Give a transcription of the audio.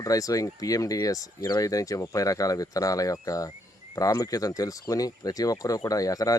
Dry sowing PMDS 25 నుంచి 30 రకాల విత్తనాల యొక్క ప్రాముఖ్యతను తెలుసుకుని ప్రతి ఒక్కరూ కూడా ఎకరానికి.